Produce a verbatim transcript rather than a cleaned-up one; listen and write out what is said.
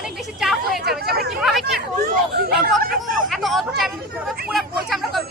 অনেক বেশি টাফ হয়ে যাবে যে আমরা কিভাবে কি করবো, কতটুকু এত অল্প টাইমের মধ্যে পুরো বইটা আমরা।